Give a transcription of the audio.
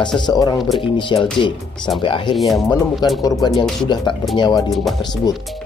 Seseorang berinisial J sampai akhirnya menemukan korban yang sudah tak bernyawa di rumah tersebut.